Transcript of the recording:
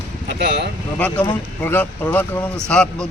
आता प्रभाग क्रमांक 7.